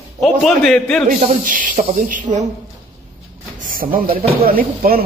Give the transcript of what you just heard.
Olha o pano derretendo. Ele tá fazendo tch, tá fazendo tch mesmo. Nossa, mano, não dá nem pra segurar nem com o pano.